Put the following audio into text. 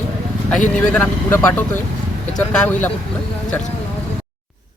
हे निवेदन आम्ही पुढं पाठवतोय. याच्यावर काय होईल आपण पुढं चर्चा.